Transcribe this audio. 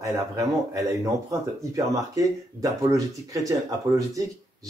Elle a une empreinte hyper marquée d'apologétique chrétienne. Apologétique,